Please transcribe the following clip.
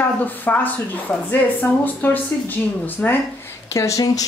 Fácil de fazer são os torcidinhos, né? Que a gente